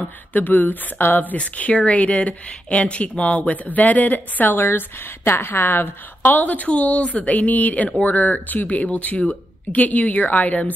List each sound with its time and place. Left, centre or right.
0.0 s speech: left
4.6 s speech: left